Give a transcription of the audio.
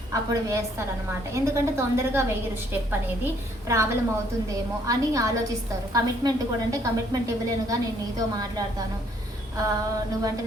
అప్పుడు వేస్తారనమాట. ఎందుకంటే తొందరగా వేయరు స్టెప్ అనేది, ప్రాబ్లం అవుతుందేమో అని ఆలోచిస్తారు. కమిట్మెంట్ కూడా అంటే కమిట్మెంట్ ఇవ్వలేనుగా, నేను నీతో మాట్లాడతాను, నువ్వంటే.